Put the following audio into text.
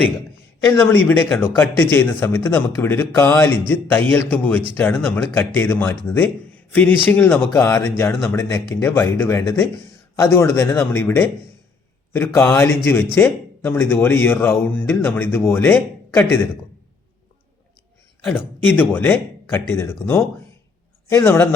ഇനി നമ്മൾ ഇവിടെ കണ്ടോ, കട്ട് ചെയ്യുന്ന സമയത്ത് നമുക്കിവിടെ ഒരു 1/4 ഇഞ്ച് തയ്യൽ തുമ്പ് വെച്ചിട്ടാണ് നമ്മൾ കട്ട് ചെയ്ത് മാറ്റുന്നത്. ഫിനിഷിങ്ങിൽ നമുക്ക് 6 ഇഞ്ചാണ് നമ്മുടെ നെക്കിന്റെ വൈഡ് വേണ്ടത്. അതുകൊണ്ട് തന്നെ നമ്മളിവിടെ ഒരു 1/4 ഇഞ്ച് വെച്ച് നമ്മളിതുപോലെ ഈ ഒരു റൗണ്ടിൽ നമ്മളിതുപോലെ കട്ട് ചെയ്തെടുക്കും. കണ്ടോ, ഇതുപോലെ കട്ട് ചെയ്തെടുക്കുന്നു. ഇനി നമ്മുടെ